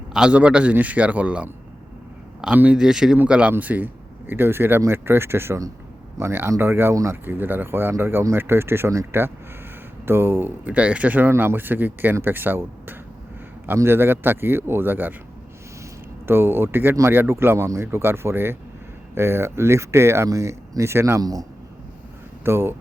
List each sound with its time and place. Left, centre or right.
0.1 s a man's voice: centre
2.7 s speech: centre
3.6 s speech: right
10.8 s a man's voice: right
11.3 s speech: right
16.2 s speech: right
20.2 s speech: right
22.4 s speech: right